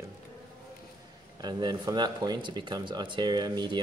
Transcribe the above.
And then from that point it becomes arteria